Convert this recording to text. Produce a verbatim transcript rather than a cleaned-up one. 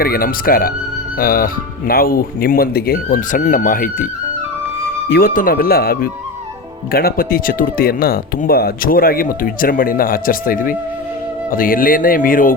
ನಮಸ್ಕಾರ. ಆ, ನಾವು ನಿಮ್ಮೊಂದಿಗೆ ಒಂದು ಸಣ್ಣ ಮಾಹಿತಿ. ಇವತ್ತು ನಾವೆಲ್ಲ ವಿ- ಗಣಪತಿ ಚತುರ್ಥಿಯನ್ನು ತುಂಬ ಜೋರಾಗಿ ಮತ್ತು ವಿಜೃಂಭಣೆಯನ್ನು ಆಚರಿಸ್ತಾ ಇದ್ದೀವಿ. ಅದು ಎಲ್ಲೇನೇ ಮೀರಿ.